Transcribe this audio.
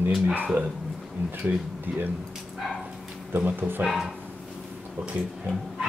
Name is in trade DM dermatophyte. Okay, can.